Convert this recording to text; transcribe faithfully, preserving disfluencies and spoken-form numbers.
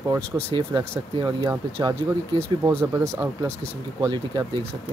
Pods को safe रख सकते हैं। और यहाँ पे चार्जिंग और ये केस भी बहुत ज़बरदस्त आउट क्लास किस्म की क्वालिटी के आप देख सकते हैं।